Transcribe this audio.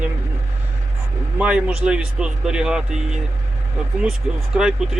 не має можливість то зберігати її, комусь вкрай потрібно.